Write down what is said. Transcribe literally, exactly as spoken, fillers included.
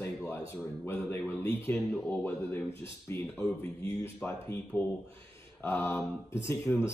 Stabilizer in, whether they were leaking or whether they were just being overused by people, um, particularly in the